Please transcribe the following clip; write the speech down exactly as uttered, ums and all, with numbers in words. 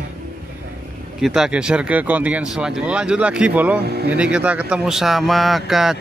Kita geser ke kontingen selanjutnya. Lanjut lagi bolo. Ini kita ketemu sama K.